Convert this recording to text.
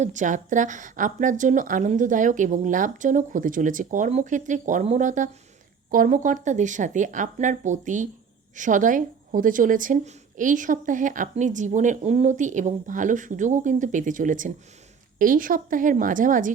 যাত্রা আপনার জন্য আনন্দদায়ক এবং লাভজনক হতে চলেছে। কর্মক্ষেত্রে কর্মকর্তাদের সাথে আপনার প্রতি সদয় হতে চলেছেন। এই সপ্তাহে আপনি জীবনের উন্নতি এবং ভালো সুযোগও কিন্তু পেতে চলেছেন। এই সপ্তাহের মাঝামাঝি।